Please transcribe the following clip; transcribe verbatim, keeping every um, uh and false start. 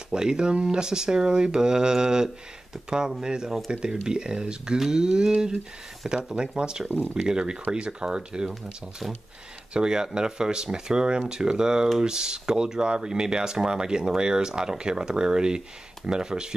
Play them necessarily, but the problem is I don't think they would be as good without the Link Monster. Ooh, we get a Rayquaza card too. That's awesome. So we got Metalfoes Mithrilium, two of those. Gold Driver, you may be asking why am I getting the rares. I don't care about the rarity. Metalfoes.